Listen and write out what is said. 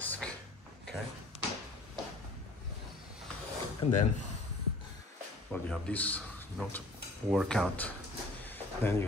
Okay. And then, well, you have this not workout. Then you